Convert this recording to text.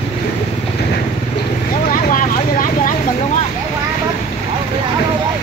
Kéo lá qua, mở cái lá cho lá của mình luôn á. Kéo qua bên. Bỏ luôn đi.